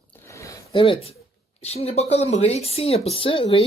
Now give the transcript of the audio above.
Evet. Şimdi bakalım Rx'in yapısı.